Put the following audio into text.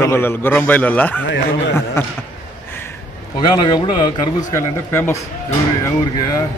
గుర్రం బయలు. ఒకనొకప్పుడు కర్బూజకాయలు అంటే ఫేమస్. ఎవరికి?